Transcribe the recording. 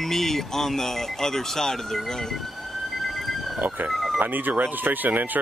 Me on the other side of the road. Okay. I need your registration and insurance.